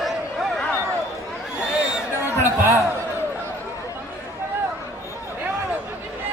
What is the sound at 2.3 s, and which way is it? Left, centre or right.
Speech, right.